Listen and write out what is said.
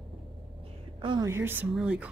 Oh, here's some really cool.